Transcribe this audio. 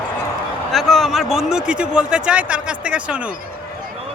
দেখো, আমার বন্ধু কিছু বলতে চায়, তার কাছ থেকে শোনো।